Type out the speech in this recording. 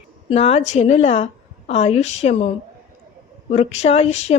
నా జనుల ఆయుష్యము వృక్షాయుష్యము.